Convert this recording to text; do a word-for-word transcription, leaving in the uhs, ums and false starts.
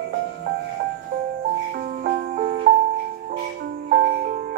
(no speech)